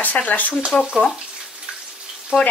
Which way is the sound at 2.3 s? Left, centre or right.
Centre.